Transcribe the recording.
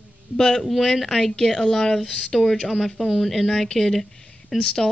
But when I get a lot of storage on my phone and I could install